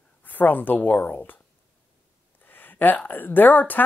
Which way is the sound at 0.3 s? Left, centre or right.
Left.